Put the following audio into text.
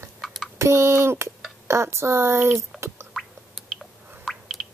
Pink, that size.